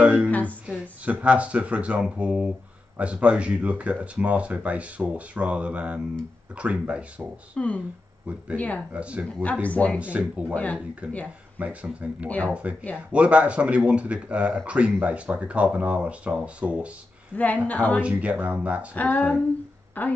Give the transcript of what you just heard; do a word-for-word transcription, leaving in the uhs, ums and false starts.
Pastas. So pasta, for example, I suppose you'd look at a tomato-based sauce rather than a cream-based sauce. Hmm. Would be Yeah, a sim- would be one absolutely. Yeah, simple way that you can yeah. make something more Yeah, healthy. Yeah. What about if somebody wanted a, a cream-based, like a carbonara style sauce? How would Then I, you get around that sort of thing? Um, I.